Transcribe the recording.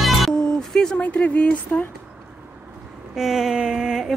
Eu fiz uma entrevista. Eu